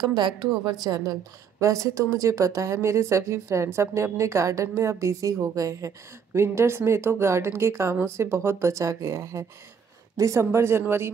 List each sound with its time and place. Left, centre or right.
0.0 s a woman's voice: right